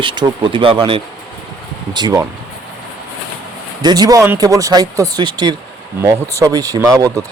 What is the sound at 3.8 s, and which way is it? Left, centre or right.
A man's voice, centre.